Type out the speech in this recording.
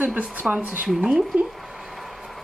Bis 20 Minuten.